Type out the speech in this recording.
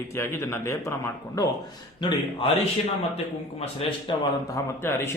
ರೀತಿಯಾಗಿ ಇದನ್ನ ಲೇಪನ ಮಾಡಿಕೊಂಡು ನೋಡಿ, ಅರಿಶಿನ ಮತ್ತೆ ಕುಂಕುಮ ಶ್ರೇಷ್ಠವಾದಂತಹ ಮತ್ತೆ ಅರಿಶಿನ.